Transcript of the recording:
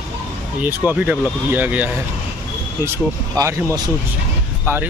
ये इसको अभी डेवलप किया गया है। इसको आर्य मसूद।